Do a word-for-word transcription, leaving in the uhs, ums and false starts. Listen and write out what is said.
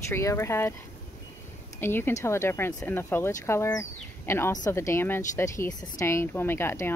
Tree overhead, and you can tell a difference in the foliage color and also the damage that he sustained when we got down.